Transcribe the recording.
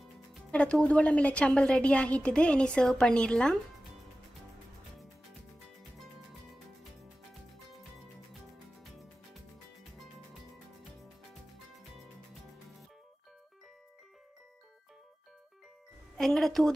எங்களோட தூதுவளம் இலை சம்பல் ரெடி ஆகிட்டுது. இனி சர்வ் பண்ணிடலாம். எங்களோட.